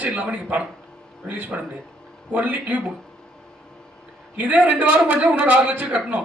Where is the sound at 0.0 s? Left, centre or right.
Right.